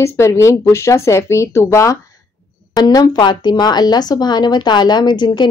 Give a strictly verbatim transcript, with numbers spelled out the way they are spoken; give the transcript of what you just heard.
परवीन, बुशरा सैफ़ी, तुबा, अन्नम फ़ातिमा। अल्लाह सुब्हानहू व तआला में जिनके।